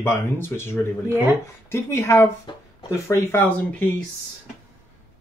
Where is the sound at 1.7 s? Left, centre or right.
Left.